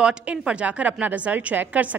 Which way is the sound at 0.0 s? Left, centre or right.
Right.